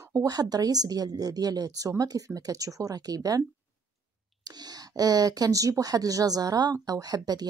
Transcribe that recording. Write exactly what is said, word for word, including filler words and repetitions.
وواحد الضريس ديال ديال الثومه كيف ما كتشوفوا راه كيبان. آه كنجيب واحد الجزره او حبه ديال.